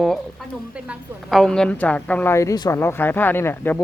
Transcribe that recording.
ขนมเป็นบางส่วน เอาเงินจากกำไรที่ส่วนเราขายผ้านี่แหละเดี๋ยว